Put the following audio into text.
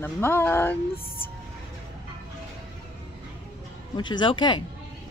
The mugs, which is okay.